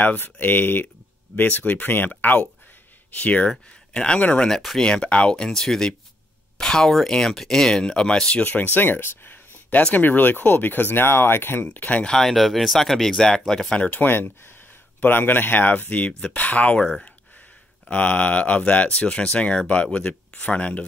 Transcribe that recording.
Have a basically preamp out here, and I'm going to run that preamp out into the power amp in of my Steel String Singers. That's going to be really cool because now I can kind of, and it's not going to be exact like a Fender Twin, but I'm going to have the power of that Steel String Singer, but with the front end of